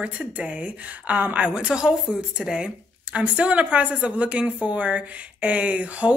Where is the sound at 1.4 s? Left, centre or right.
Centre.